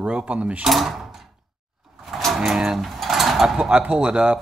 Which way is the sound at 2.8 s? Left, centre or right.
Centre.